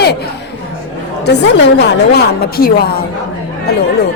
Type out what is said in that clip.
တစ်စက်လုံးပါလုံးဝမဖြီသွားအောင်အဲ့လို။